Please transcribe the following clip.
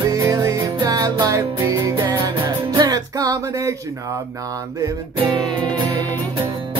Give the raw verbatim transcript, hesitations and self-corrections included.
Believe that life began as a chance combination of non-living things.